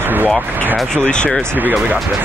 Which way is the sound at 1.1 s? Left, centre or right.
Left.